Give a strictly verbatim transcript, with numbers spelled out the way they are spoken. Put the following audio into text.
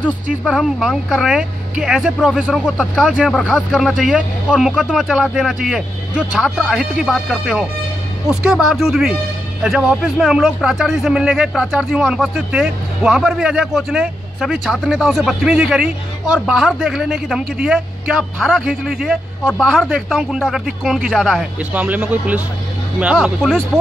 उस चीज़ पर हम मांग कर रहे हैं कि ऐसे प्रोफेसरों को तत्काल से यहाँ बर्खास्त करना चाहिए और मुकदमा चला देना चाहिए जो छात्र अहित की बात करते हों। उसके बावजूद भी जब ऑफिस में हम लोग प्राचार्य जी से मिलने गए, प्राचार्य जी वहाँ अनुपस्थित थे, वहाँ पर भी अजय कोच ने सभी छात्र नेताओं से बदतमीजी करी और बाहर देख लेने की धमकी दी है कि आप फारा खींच लीजिए और बाहर देखता हूँ गुंडागर्दी कौन की ज़्यादा है। इस मामले में कोई पुलिस में हाँ, पुलिस।